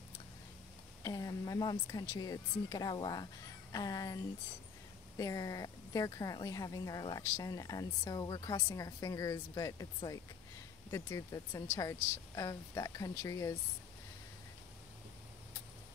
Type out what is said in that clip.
In my mom's country, it's Nicaragua, and they're currently having their election, and so we're crossing our fingers, but it's like the dude that's in charge of that country is